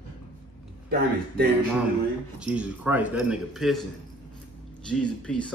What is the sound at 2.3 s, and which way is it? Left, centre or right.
A man's voice, centre.